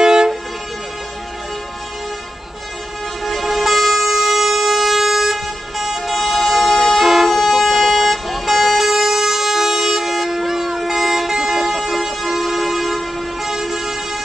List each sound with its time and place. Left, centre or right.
0.0 s vehicle: right
3.3 s vehicle: centre
7.0 s vehicle: centre